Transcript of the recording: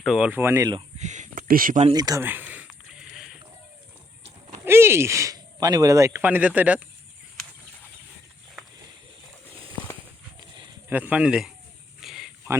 একটু অল্প পানি এলো, বেশি পানি নিতে হবে। এই পানি পড়ে যায়, একটু পানি দে তো, এটা এটা পানি দে।